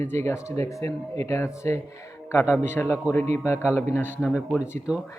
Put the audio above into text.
যে গাছটি দেখছেন এটা হচ্ছে কাটা বিশালা করেনি বা কালাবিনাশ নামে পরিচিত।